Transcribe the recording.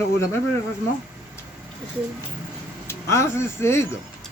Ulam. Ano breakfast mo? Sisig. Ah, sisig.